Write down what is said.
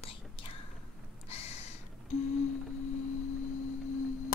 Thank you. Mm.